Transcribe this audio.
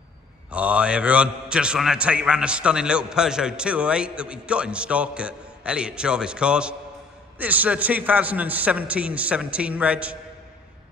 Hi everyone, just want to take you around a stunning little Peugeot 208 that we've got in stock at Elliot Jarvis Cars. This is a 2017-17 reg.